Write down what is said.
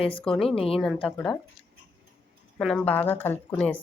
వేసుకొని నెయ్యినంతా కూడా మనం బాగా కలుపుకునేసి.